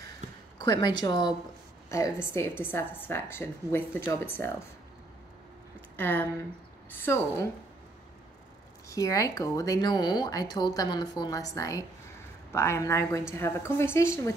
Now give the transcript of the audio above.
Quit my job out of a state of dissatisfaction with the job itself. So here I go. They know I told them on the phone last night, but I am now going to have a conversation with